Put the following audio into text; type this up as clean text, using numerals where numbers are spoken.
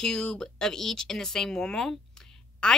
Cube of each in the same warmer. I